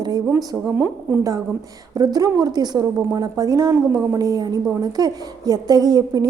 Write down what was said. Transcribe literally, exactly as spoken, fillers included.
நிறைவும் சுகமும் உண்டாகும். ருத்ரமூர்த்தி ஸ்வரூபமான பதினான்கு முகமணியை அணிபவனுக்கு எத்தகைய பிணி.